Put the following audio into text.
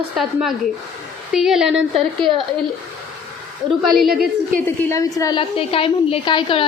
बसतात मागे. ती गेल्यानंतर रुपाली लगेच केतकीला विचारायला लागते, काय म्हणले, काय कळालं?